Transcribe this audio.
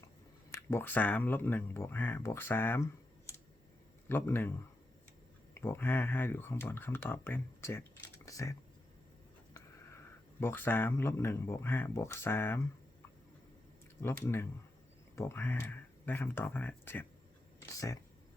บวก3ลบ1บวก5บวก3ลบ1บวก5 5อยู่ข้างบนคำตอบเป็น7เซต บวก3ลบ1บวก5บวก3ลบ1บวก5ได้คำตอบเท่าไหร่7เซต